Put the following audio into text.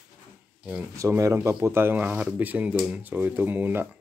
Yun. So meron pa po tayong haharvestin doon. So ito muna.